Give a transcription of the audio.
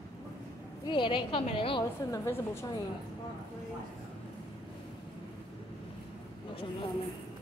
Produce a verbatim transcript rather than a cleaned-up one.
Yeah, it ain't coming at all. It's an invisible train. It's coming.